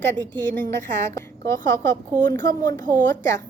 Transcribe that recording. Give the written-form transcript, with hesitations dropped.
กันอีกทีหนึ่งนะคะ ก็ขอขอบคุณข้อมูลโพสต์จาก